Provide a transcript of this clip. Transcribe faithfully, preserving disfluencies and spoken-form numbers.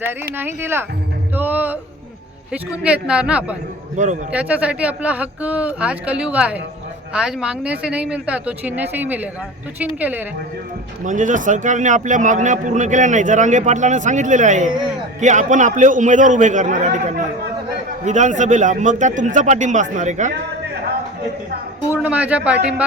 जरी नाही दिला तो हिसकून घेतणार ना आपण. बरोबर. त्याच्यासाठी आपला हक्क, आज कलयुग आहे, आज मांगने से नहीं मिलता तो छीनने से ही मिलेगा, तो छीन के ले रहे. म्हणजे जर सरकारने आपल्या मागण्या पूर्ण केल्या नाही, जरांगे पाटलाने सांगितलेलं आहे की आपण आपले उमेदवार उभे करणार या ठिकाणी विधानसभेला, मग त्यात तुमचा पाठिंबा असणार आहे का? पूर्ण माझा पाठिंबा.